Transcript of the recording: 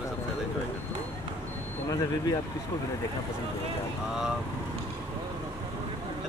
मैं सबसे ज़्यादा एंजॉय करता हूँ। इमरान सर, फिर भी आप किसको विनर देखना पसंद करोगे आप?